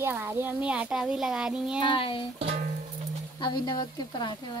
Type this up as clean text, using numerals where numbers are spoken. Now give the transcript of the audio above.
हमारी मम्मी आटा भी लगा रही है। अभी नमक के पराठे।